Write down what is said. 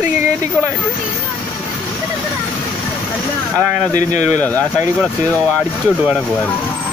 കയറ്റിക്കോളെ. അതങ്ങനെ തിരിഞ്ഞു വരുമല്ലോ. ആ സൈഡിൽ കൂടെ അടിച്ചോട്ട് വേണേ പോകായിരുന്നു.